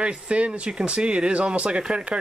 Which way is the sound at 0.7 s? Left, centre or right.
Right.